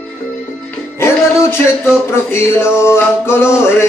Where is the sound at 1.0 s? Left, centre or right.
Left.